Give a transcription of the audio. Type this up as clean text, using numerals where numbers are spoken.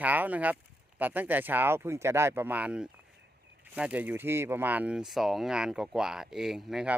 ช้านะครับ ตัดตั้งแต่เช้าเพิ่งจะได้ประมาณ น่าจะอยู่ที่ประมาณ 2 งานกว่าๆเองนะครับ